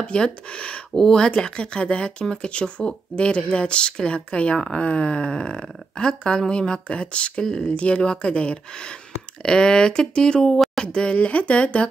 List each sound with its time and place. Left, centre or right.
0.0 s speech: left
7.4 s speech: centre
7.7 s speech: left